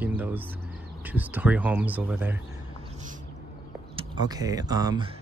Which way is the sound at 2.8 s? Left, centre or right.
Right.